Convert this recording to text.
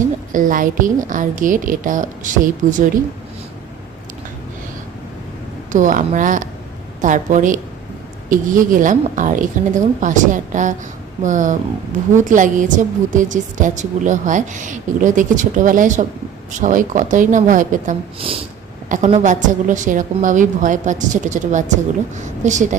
Lighting আর gate, এটা সেই পুজোরই। তো আমরা তারপরে এগিয়ে গেলাম। আর এখানে দেখুন পাশে একটা ভূত লাগিয়েছে, ভূতের যে স্ট্যাচুগুলো হয় এগুলো দেখে ছোটোবেলায় সবাই কতই না ভয় পেতাম। এখনও বাচ্চাগুলো সেরকমভাবেই ভয় পাচ্ছে, ছোটো ছোটো বাচ্চাগুলো। তো সেটা।